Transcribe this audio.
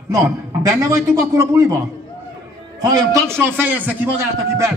Na, benne vagytok akkor a buliba? Halljam, tapssal fejezze ki magát, aki benne.